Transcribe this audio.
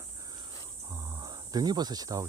능이버섯이 나오기.